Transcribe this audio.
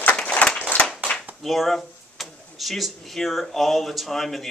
Laura, she's here all the time in the